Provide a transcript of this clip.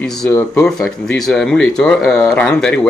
Is perfect. This emulator run very well.